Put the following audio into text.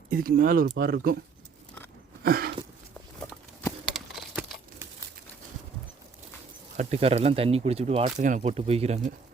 இதுக்கு மேலே ஒரு பாறை இருக்கும். ஆட்டுக்காரெல்லாம் தண்ணி குடிச்சுட்டு வாட்டர் கேனை போட்டு போய்க்கிறாங்க.